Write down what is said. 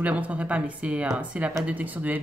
Vous la montrerai pas, mais c'est la pâte de texture de.